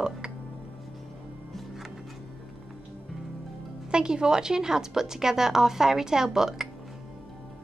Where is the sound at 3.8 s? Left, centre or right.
Right.